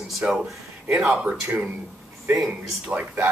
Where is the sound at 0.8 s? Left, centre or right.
Centre.